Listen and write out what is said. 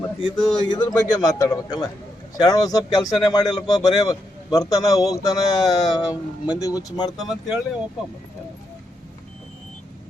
ಮತ್ತು ಇದ್ರ ಬಗ್ಗೆ ಮಾತಾಡ್ಬೇಕಲ್ಲ. ಶರಣ ಬಸಪ್ಪ ಕೆಲಸನೇ ಮಾಡಿಲ್ಲಪ್ಪ, ಬರೇ ಬರ್ತಾನ ಹೋಗ್ತಾನ, ಮಂದಿ ಹುಚ್ಚು ಮಾಡ್ತಾನ ಅಂತ ಹೇಳಿ ಒಪ್ಪ ಮತ್ತೆ.